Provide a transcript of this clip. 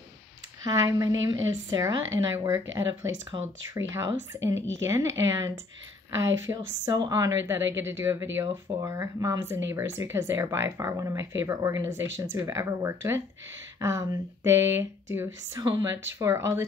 Hi, my name is Sarah, and I work at a place called Treehouse in Eagan, and I feel so honored that I get to do a video for Moms and Neighbors because they are by far one of my favorite organizations we've ever worked with. They do so much for all the